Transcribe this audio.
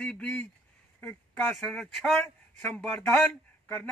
बीज का संरक्षण संवर्धन करना।